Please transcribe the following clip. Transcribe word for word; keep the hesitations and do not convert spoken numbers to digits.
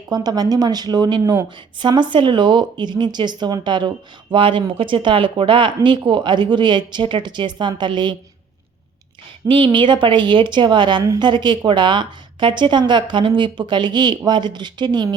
కొంతమంది మనుషులు నిన్ను సమస్యలలో ఇరిగించేస్తూ ఉంటారు. వారి ముఖ చిత్రాలు కూడా నీకు అరిగురి ఇచ్చేటట్టు చేస్తాను తల్లి. నీ మీద పడే ఏడ్చే వారందరికీ కూడా ఖచ్చితంగా కనువిప్పు కలిగి వారి దృష్టి నీ.